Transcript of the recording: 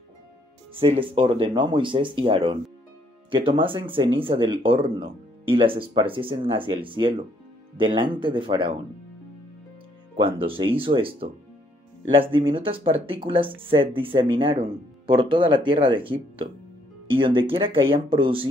Se les ordenó a Moisés y Aarón que tomasen ceniza del horno y las esparciesen hacia el cielo, delante de Faraón. Cuando se hizo esto, las diminutas partículas se diseminaron por toda la tierra de Egipto, y dondequiera caían producían